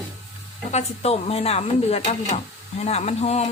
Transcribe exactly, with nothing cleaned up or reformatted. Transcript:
แล้วก็สิต้มให้น้ำมันเดือดนะพี่น้องให้น้ำมันหอม.